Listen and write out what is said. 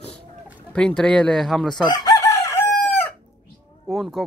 Printre ele am lăsat un